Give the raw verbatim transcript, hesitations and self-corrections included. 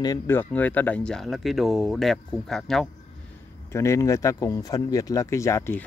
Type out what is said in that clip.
Nên được người ta đánh giá là cái độ đẹp cũng khác nhau, cho nên người ta cũng phân biệt là cái giá trị.